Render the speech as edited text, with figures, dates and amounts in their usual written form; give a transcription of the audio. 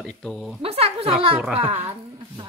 Itu. Masa aku salah pan?